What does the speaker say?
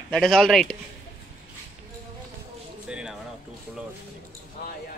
That is all right. சரி, நான் வேணா 2 ஃபுல்லாக பண்ணிக்கிறேன்.